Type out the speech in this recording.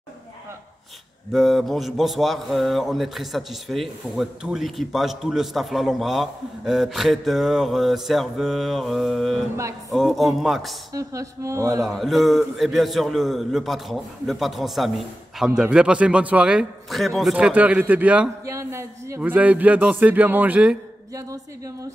Bonsoir, on est très satisfait pour tout l'équipage, tout le staff L'Alhambra, traiteur, serveur, Max. Au max. Franchement. Voilà. Et bien sûr le patron Samy. الحمد لله. Vous avez passé une bonne soirée? Très bonne soirée. Le Traiteur, il était bien? Rien à dire. Vous avez bien dansé, bien mangé? Bien dansé, bien mangé.